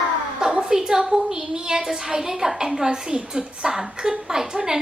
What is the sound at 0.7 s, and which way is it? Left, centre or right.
A woman's voice, centre.